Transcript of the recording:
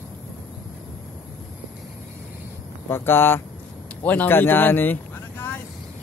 Apakah ikannya nih?